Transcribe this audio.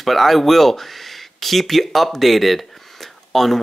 But I will keep you updated on